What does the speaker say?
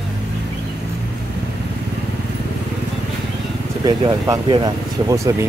这边就很方便了，全部是民。